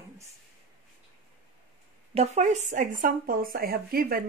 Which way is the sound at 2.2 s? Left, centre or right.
Right.